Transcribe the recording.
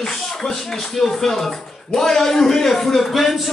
This question is still valid. Why are you here? For the bands?